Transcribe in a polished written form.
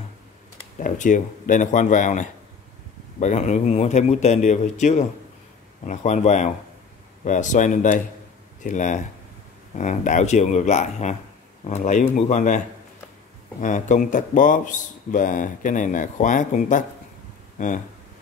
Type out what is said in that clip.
Đảo chiều, đây là khoan vào này, bạn muốn thấy mũi tên đi về trước không? Là khoan vào và xoay lên đây thì là đảo chiều ngược lại ha. Lấy mũi khoan ra, công tắc bóp và cái này là khóa công tắc.